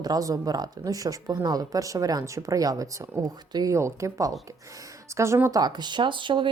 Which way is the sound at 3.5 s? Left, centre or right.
Right.